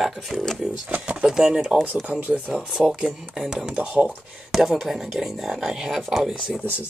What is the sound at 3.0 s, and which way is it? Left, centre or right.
Speech, centre.